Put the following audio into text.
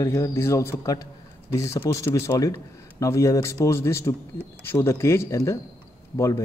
Here, this is also cut. This is supposed to be solid. Now we have exposed this to show the cage and the ball bearing.